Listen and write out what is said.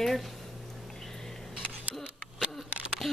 There.